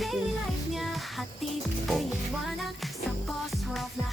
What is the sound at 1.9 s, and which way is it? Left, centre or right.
Music, centre.